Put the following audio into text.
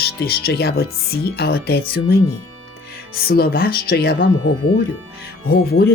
Ти, що я в Отці, а Отець у мені? Слова, що я вам говорю, говорю.